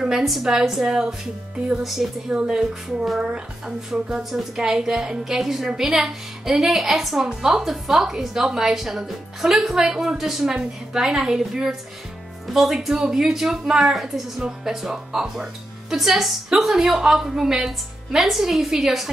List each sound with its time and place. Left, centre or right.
0.2 s a woman's voice: centre